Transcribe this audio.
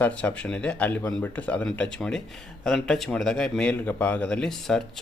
Search option ಇದೆ. ಅಲ್ಲಿ ಬಂದುಬಿಟ್ಟು ಅದನ್ನು ಟಚ್ ಮಾಡಿ. ಅದನ್ನು ಟಚ್ ಮಾಡಿದಾಗ ಮೇಲ್ ಭಾಗದಲ್ಲಿ ಸರ್ಚ್.